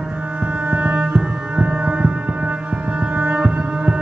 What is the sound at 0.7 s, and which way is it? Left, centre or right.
Music, right.